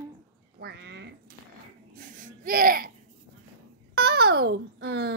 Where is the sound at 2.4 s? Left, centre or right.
Right.